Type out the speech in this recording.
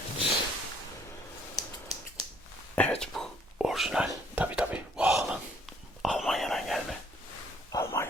Evet, bu orijinal. Tabi tabi. Wahlen. Almanya'dan gelme. Almanya.